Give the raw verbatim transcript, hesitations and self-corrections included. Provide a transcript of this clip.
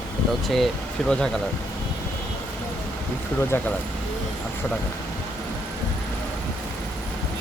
এটা হচ্ছে ফিরোজা কালার, ফিরোজা কালার, আটশো টাকা।